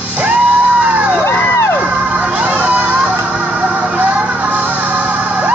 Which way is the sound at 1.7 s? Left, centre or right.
Right.